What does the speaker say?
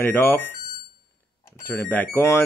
Turn it off, turn it back on.